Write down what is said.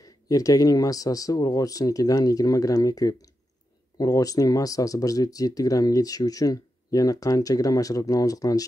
Erkagining massasi urg'ochisinikidan 20 grammga ko'p. Urg'ochisining massasi 137 grammga yetishi uchun yana qancha gramm hasharot bilan oziqlanishi?